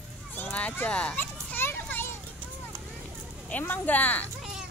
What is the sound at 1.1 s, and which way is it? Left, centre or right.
Children playing, left.